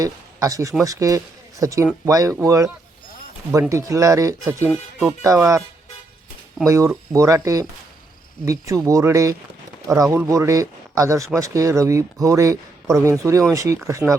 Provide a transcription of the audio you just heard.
Ashish Maske, Sachin Wayval, Bunty Khillare, Sachin तोट्टावार, मयूर Borate, बिच्चू बोर्डे, Rahul बोर्डे, आदर्श Maske, रवी भोवरे, Praveen Suryavanshi, Krishna.